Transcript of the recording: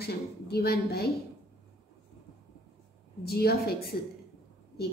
Given by g of x.